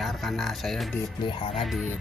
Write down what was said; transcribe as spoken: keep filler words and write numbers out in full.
Karena saya dipelihara di.